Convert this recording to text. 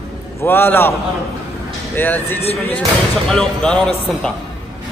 Voilà. يا زيد شوية. نشقلو ضروري السلطة.